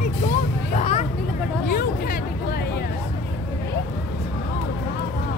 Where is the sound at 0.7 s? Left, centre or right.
Left.